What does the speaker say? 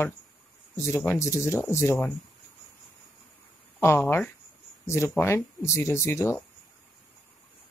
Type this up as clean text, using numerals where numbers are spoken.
0.0001 or 0.00।